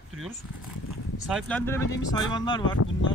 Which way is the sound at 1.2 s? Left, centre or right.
Centre.